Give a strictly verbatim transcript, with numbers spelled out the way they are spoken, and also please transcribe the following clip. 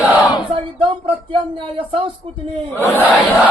కొనసాగిద్దాం ప్రత్యామ్నాయ సంస్కృతిని.